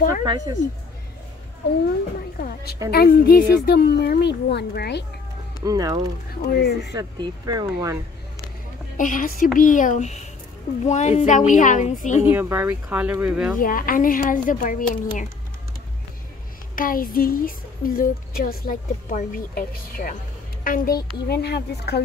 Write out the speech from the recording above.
Surprises. Oh my gosh. And this is the mermaid one, right? No, this is a different one. It has to be a one that we haven't seen. The new Barbie color reveal. Yeah, and it has the Barbie in here. Guys, these look just like the Barbie Extra. And they even have this color.